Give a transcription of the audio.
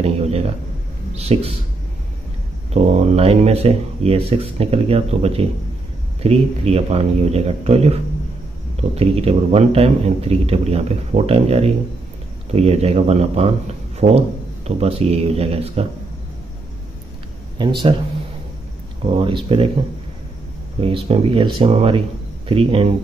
ये हो जाएगा 6। तो 9 में से ये 6 निकल गया तो बचे 3, 3 अपान ये हो जाएगा 12। तो 3 की table 1 time and 3 की टेबल यहाँ पे 4 टाइम जा रही है, तो ये हो जाएगा 1/4। तो बस यही हो जाएगा इसका आंसर। और इस पे देखें तो इसमें भी एलसीएम हमारी 3 एंड।